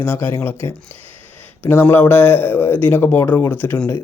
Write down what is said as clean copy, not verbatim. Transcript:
കാര്യങ്ങളൊക്കെ. പിന്നെ നമ്മളവിടെ ഇതിനൊക്കെ ബോർഡർ കൊടുത്തിട്ടുണ്ട്.